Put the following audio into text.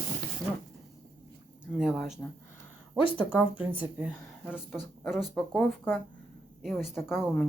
Ну, неважно. Ось така, в принципі, розпаковка. І ось така у мене.